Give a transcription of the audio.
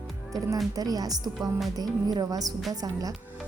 तर नंतर याच तुपामध्ये मी रवासुद्धा चांगला.